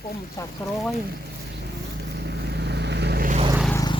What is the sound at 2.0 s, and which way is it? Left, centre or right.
Vehicle, right.